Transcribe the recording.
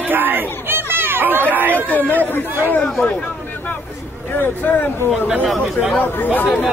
Okay. Okay. Time going. Yeah, time going, man.